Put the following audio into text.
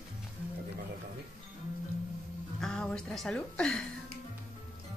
¿Qué más para mí? A vuestra salud.